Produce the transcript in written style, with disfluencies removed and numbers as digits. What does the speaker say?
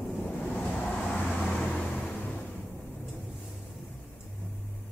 (no speech)